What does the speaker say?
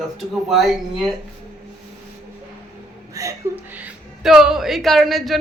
যতটুকু পাই নিয়ে। তো এই কারণের জন্য।